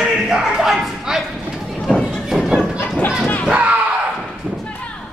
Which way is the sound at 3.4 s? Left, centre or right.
Right.